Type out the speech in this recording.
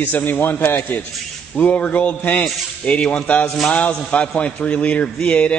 71 package. Blue over gold paint, 81,000 miles and 5.3 liter V8.